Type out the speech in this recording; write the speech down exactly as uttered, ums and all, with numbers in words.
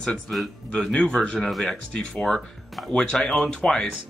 It's the, the new version of the X T four, which I own twice.